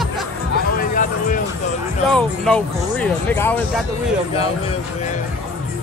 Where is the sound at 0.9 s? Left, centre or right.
Left.